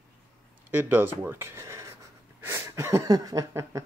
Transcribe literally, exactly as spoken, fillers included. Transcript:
It does work.